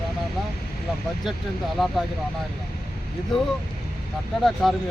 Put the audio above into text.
ಹಣ ಅಲ್ಲ, ಇಲ್ಲ ಬಜೆಟಿಂದ ಅಲಾಟ್ ಆಗಿರೋ ಹಣ ಇಲ್ಲ. ಇದು ಕಟ್ಟಡ ಕಾರ್ಮಿಕ.